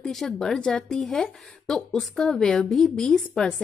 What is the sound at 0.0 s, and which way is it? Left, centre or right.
Speech, centre.